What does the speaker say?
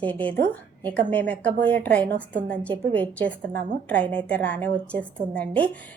చేయలేదు. ఇక మేము ఎక్కబోయే ట్రైన్ వస్తుందని చెప్పి వెయిట్ చేస్తున్నాము. ట్రైన్ అయితే రానే వచ్చేస్తుందండి.